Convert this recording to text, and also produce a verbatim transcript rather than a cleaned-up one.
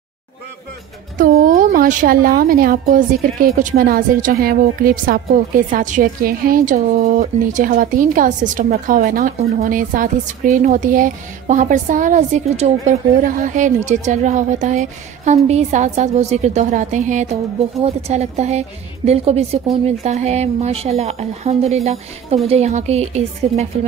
तो माशाल्लाह मैंने आपको ज़िक्र के कुछ मनाजिर जो हैं वो क्लिप्स आपको के साथ शेयर किए हैं। जो नीचे ख़वातीन का सिस्टम रखा हुआ है ना, उन्होंने साथ ही स्क्रीन होती है, वहाँ पर सारा ज़िक्र जो ऊपर हो रहा है नीचे चल रहा होता है, हम भी साथ साथ वो ज़िक्र दोहराते हैं तो बहुत अच्छा लगता है, दिल को भी सुकून मिलता है माशाल्लाह अल्हम्दुलिल्लाह। तो मुझे यहाँ की इस महफ़िल में।